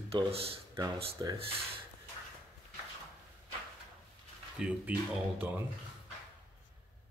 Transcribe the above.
Doors downstairs. POP all done.